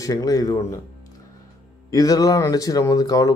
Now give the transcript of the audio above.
விஷயங்களும் இது ஒன்று. இதெல்லாம் நினச்சி நம்ம வந்து கவலை.